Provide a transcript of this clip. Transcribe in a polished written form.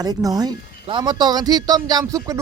เล็กน้อย เรามาต่อกันที่ต้มยำซุปกระดูก